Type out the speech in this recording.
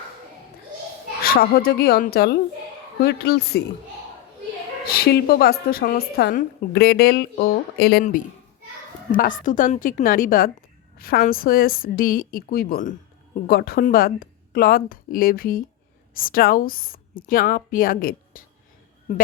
সহযোগী অঞ্চল হুইটলসি। শিল্প বাস্তুসংস্থান গ্রেডেল ও LNB. বাস্তুতান্ত্রিক নারীবাদ ফ্রান্সোয়েস D ইকুইবন। গঠনবাদ Claude Levy Strauss, Jean পিয়াগেট।